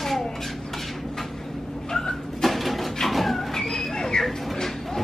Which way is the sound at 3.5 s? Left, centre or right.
Centre.